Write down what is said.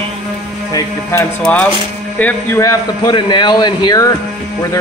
Take your pencil out. If you have to put a nail in here where